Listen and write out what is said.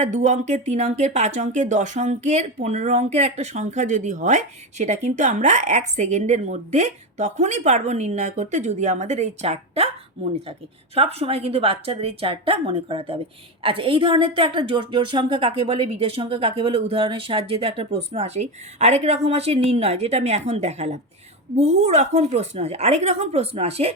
2 অঙ্কের, 3 অঙ্কের, 5 অঙ্কের, 10 অঙ্কের, 15 অঙ্কের একটা সংখ্যা যদি হয়, সেটা কিন্তু আমরা 1 সেকেন্ডের মধ্যে তখনই পারবো নির্ণয় করতে যদি আমাদের এই চার্টটা মনে থাকে। সব সময় কিন্তু বাচ্চাদের এই চার্টটা মনে করাতে হবে। আচ্ছা, এই ধরনের তো একটা জোড় সংখ্যা কাকে বলে, বিজোড় সংখ্যা কাকে বলে, উদাহরণের সাহায্যে তো একটা প্রশ্ন আসেই। আরেক রকম আসে নির্ণয়, যেটা আমি এখন দেখালাম। বহু রকম প্রশ্ন আসে। আরেক রকম প্রশ্ন আসে।